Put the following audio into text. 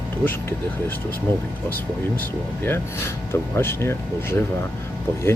Otóż, kiedy Chrystus mówi o swoim słowie, to właśnie używa pojęcia.